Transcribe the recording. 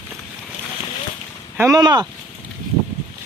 হ্যাঁ মামা।